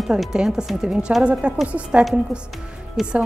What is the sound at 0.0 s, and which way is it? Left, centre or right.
A woman's voice, centre.